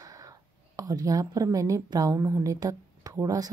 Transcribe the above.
और यहाँ पर मैंने ब्राउन होने तक थोड़ा सा।